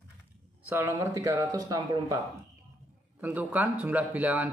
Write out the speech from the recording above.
Soal nomor 364. Tentukan jumlah bilangan